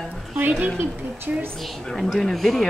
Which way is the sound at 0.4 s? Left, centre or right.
Right.